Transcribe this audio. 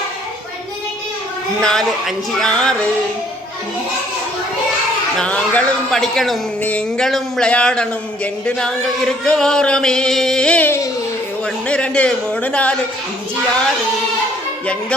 4, 5, 6. நாங்களும் படிக்கணும், நீங்களும் விளையாடணும் என்று நாங்கள் இருக்க வாரோமே. 1, 2, 3, 4, 5, 6. எங்க.